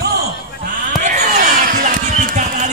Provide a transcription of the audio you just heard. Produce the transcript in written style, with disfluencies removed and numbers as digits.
Satu lagi-lagi tiga kali.